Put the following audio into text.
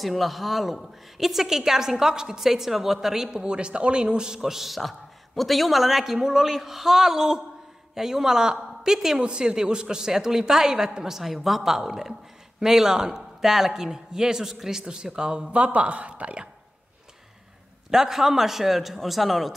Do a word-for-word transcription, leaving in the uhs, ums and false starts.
Sinulla halu. Itsekin kärsin kaksikymmentäseitsemän vuotta riippuvuudesta, olin uskossa. Mutta Jumala näki, mulla oli halu. Ja Jumala piti mut silti uskossa ja tuli päivä, että mä sain vapauden. Meillä on täälläkin Jeesus Kristus, joka on vapahtaja. Dag Hammarskjöld on sanonut,